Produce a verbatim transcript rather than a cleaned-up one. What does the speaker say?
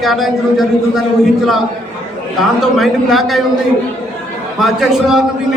కేటాయించడం జరుగుతుందని ఊహించలా. దాంతో మైండ్ బ్లాక్ అయి ఉంది. మా అధ్యక్షుల వారిని.